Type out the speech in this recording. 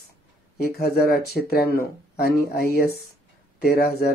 1893 आणि IS 13000.